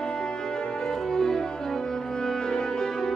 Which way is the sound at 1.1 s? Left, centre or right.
Centre.